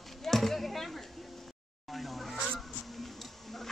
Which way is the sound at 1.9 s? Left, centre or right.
Centre.